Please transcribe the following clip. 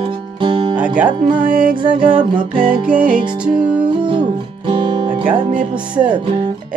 I got my eggs, I got my pancakes too. I got maple syrup.